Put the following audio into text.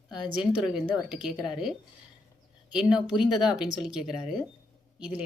Gen துறவி வந்து அவர்கிட்ட கேட்குறாரு, என்ன புரிந்ததா அப்படின்னு சொல்லி கேட்குறாரு. இதில்.